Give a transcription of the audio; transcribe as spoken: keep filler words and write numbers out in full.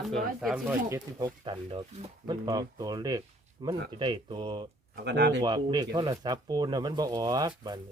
เกินสามร้อยเจ็ดสิบหกตันดอก มันออกตัวเลข มันจะได้ตัว เอากระดาษให้ ปูบอกเลข ปูเขียน โทรศัพท์ปูน่ะมันบ่ออกบัดนี้